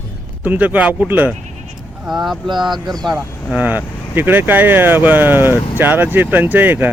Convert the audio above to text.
तुमचं गाव कुठलं? आपलं आगरपाडा. हां, तिकडे काय चाराची टंचाई आहे का?